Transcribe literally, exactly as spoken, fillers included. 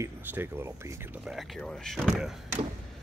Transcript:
Let's take a little peek in the back here. I want to show you.